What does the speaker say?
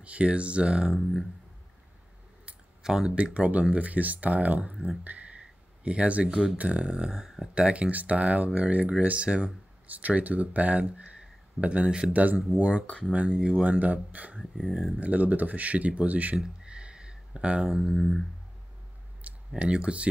His found a big problem with his style. He has a good attacking style, very aggressive, straight to the pad. But then if it doesn't work, then you end up in a little bit of a shitty position. And you could see